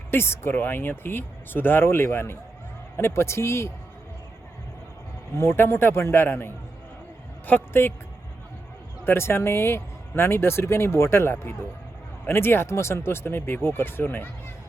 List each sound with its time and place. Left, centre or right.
0.1 s speech: left
5.4 s speech: left
9.0 s speech: left